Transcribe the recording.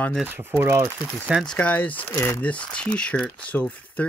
On this for $4.50, guys, and this t-shirt sold for